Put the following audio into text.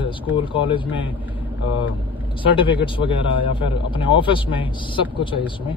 School college में certificates वगैरह या फिर अपने ऑफिस में, सब कुछ है इसमें।